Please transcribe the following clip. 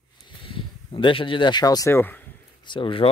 Não deixa de deixar o seu joinha.